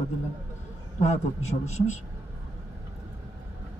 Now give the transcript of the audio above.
Rahat etmiş olursunuz.